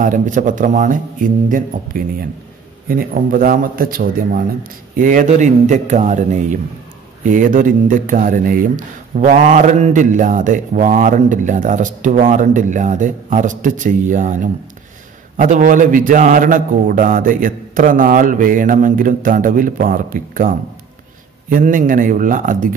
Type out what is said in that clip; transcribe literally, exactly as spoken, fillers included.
ആരംഭിച്ച പത്രമാണ് Indian opinion. ഇനി ഒമ്പതാമത്തെ ചോദ്യമാണ്, ഏതൊരു ഇന്ത്യക്കാരനെയും ഏതൊരു ഇന്ത്യക്കാരനെയും വാറണ്ടില്ലാതെ വാറണ്ടില്ലാതെ അറസ്റ്റ് വാറണ്ടില്ലാതെ അറസ്റ്റ് ചെയ്യാനും അതുപോലെ വിചാരണ കൂടാതെ എത്ര നാൾ വേണമെങ്കിലും തടവിൽ പാർപ്പിക്കാം എന്നിങ്ങനെയുള്ള അധിക